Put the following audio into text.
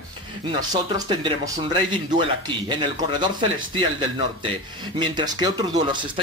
Nosotros tendremos un Raiding Duel aquí, en el Corredor Celestial del Norte, mientras que otro duelo se está